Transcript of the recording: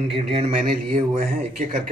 Ingredient मैंने लिए हुए हैं, एक एक करके।